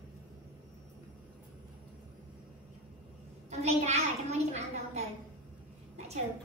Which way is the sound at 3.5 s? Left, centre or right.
Right.